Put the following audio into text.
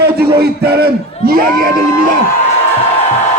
지고 있다는 이야기가 들립니다.